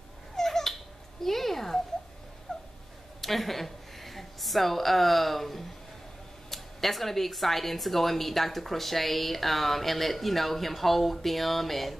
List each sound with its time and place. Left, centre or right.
0.4 s cat: centre
1.2 s a sound: centre
3.2 s a woman's voice: centre